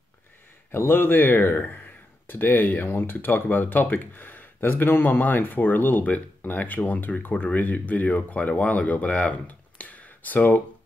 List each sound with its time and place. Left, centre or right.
0.7 s speech: left